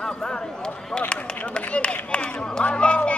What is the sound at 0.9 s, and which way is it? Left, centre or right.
Run, left.